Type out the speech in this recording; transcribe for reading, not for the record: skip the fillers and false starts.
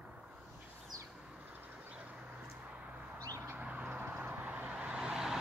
(no speech)